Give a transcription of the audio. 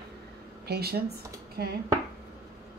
Patience, okay.